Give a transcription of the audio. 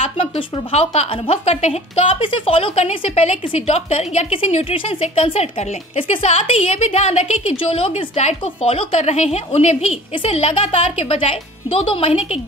नकारात्मक दुष्प्रभाव का अनुभव करते हैं तो आप इसे फॉलो करने से पहले किसी डॉक्टर या किसी न्यूट्रिशन से कंसल्ट कर लें। इसके साथ ही ये भी ध्यान रखें कि जो लोग इस डाइट को फॉलो कर रहे हैं उन्हें भी इसे लगातार के बजाय 2-2 महीने के